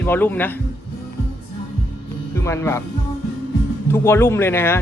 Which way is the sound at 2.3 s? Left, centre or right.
Centre.